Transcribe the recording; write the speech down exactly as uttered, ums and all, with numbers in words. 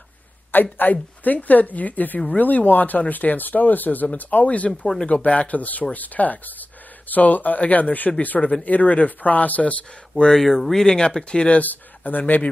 I, I think that you, if you really want to understand Stoicism, it's always important to go back to the source texts. So uh, again, there should be sort of an iterative process where you're reading Epictetus and then maybe